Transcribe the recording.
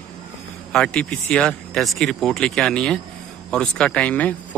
RT-PCR test की report लेके आनी है और उसका टाइम है।